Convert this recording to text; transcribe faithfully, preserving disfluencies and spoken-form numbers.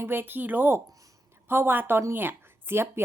เวทีโลก เพราะว่าตอนเนี้ยเสียเปรียบ